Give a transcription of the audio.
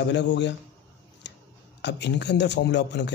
अलग हो गया। अब इनके अंदर फॉर्मूला ओपन।